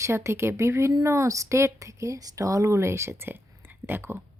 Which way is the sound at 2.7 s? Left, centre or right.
Right.